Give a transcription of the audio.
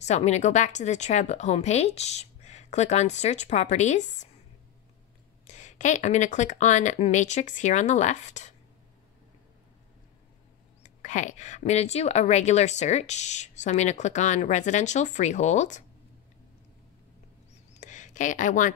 So I'm going to go back to the TRREB homepage, click on Search Properties. Okay, I'm going to click on Matrix here on the left. Okay, I'm going to do a regular search. So I'm going to click on Residential Freehold. Okay, I want